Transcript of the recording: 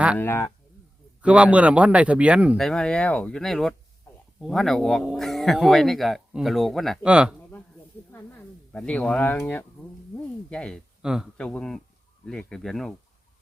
นั่นละ คือว่ามื้อนั้นบ่ทันได้ทะเบียน ได้มาแล้ว อยู่ในรถ มันเอาออก ไว้นี่ก็กะโหลกมันน่ะ เออ บัดนี้ออกแล้วเงี้ยโอ้ยใหญ่ เออ เจ้าเบิ่งเลขทะเบียนว่า